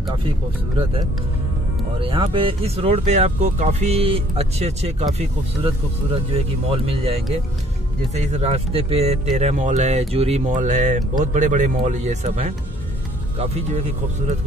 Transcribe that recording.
काफ़ी खूबसूरत है। और यहाँ पे इस रोड पे आपको काफ़ी अच्छे अच्छे, काफ़ी खूबसूरत खूबसूरत जो है कि मॉल मिल जाएंगे। जैसे इस रास्ते पे 13 मॉल है, जूरी मॉल है, बहुत बड़े बड़े मॉल ये सब हैं। काफ़ी जो है कि खूबसूरत।